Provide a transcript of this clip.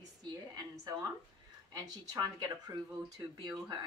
This year and so on. And she's trying to get approval to build her.